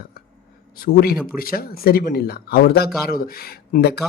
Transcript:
சூரியனை பிடிச்சா சரி பண்ணிடலாம். அவர் தான் காரணம். இந்த.